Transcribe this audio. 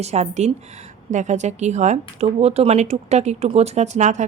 7 দিন, দেখা যাক কী হয়। তবুও তো মানে টুকটাক একটু গোছগাছ না থাকলে।